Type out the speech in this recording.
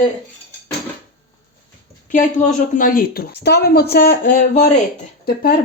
5 ложок на літру. Ставимо це варити. Тепер